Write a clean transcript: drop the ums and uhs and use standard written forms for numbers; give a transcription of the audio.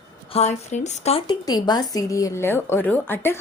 Hi friends, Karthik Deepa சீரியலில் ஒரு.